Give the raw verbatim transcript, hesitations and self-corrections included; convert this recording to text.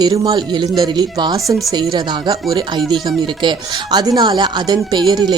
பெருமாள் எழுந்தருளி வாசம் செய்கிறதாக ஒரு ஐதீகம் இருக்கு. அதனால அதன் பெயரிலே.